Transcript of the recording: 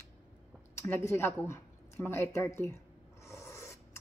Nagising ako mga 8:30.